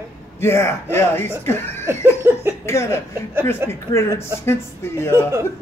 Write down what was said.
Yeah, he's kind of crispy crittered since the.